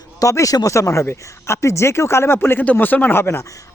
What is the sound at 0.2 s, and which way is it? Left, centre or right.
A man's voice, left.